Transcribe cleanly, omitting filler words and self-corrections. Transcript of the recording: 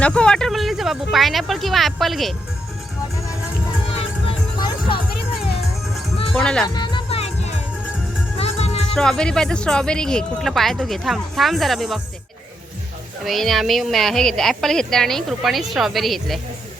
नको वॉटरमेलनचं बाबू, पायनॅपल किंवा ॲपल घे. कोणाला स्ट्रॉबेरी पाहिजे? स्ट्रॉबेरी घे. कुठला पाय तो घे. थांब थांब जरा, मी बघते. बाईने आम्ही हे घेतलं, ॲपल घेतलं आणि कृपाने स्ट्रॉबेरी घेतले.